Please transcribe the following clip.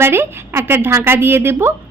এবারে একটা ঢাকা দিয়ে দেব।